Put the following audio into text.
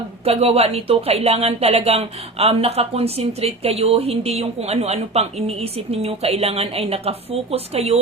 Kagawa nito, kailangan talagang nakakonsentrate kayo, hindi yung kung ano-ano pang iniisip ninyo, kailangan ay nakafocus kayo.